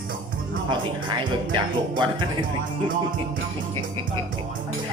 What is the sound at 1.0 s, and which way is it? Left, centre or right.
Speech, centre.